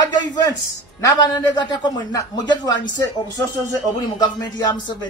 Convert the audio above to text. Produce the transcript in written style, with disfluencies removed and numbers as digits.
Events n'abaana negatako mwenna, mujje tulwanyise obusosoze obuli mu gavumenti ya Museveni.